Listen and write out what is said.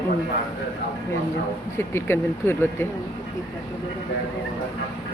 แม่นอยู่ สิติดกันเป็นพืดโลดติ ติดกันไปเลย